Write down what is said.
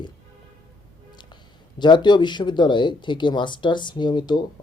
জাতীয় বিশ্ববিদ্যালয়ে থেকে মাস্টার্স নিয়মিত।